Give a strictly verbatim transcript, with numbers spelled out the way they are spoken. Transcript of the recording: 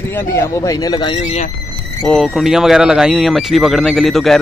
भी हैं, वो भाई ने लगाई हुई हैं, वो कुंडियाँ वगैरह लगाई हुई हैं मछली पकड़ने के लिए। तो कह रहे।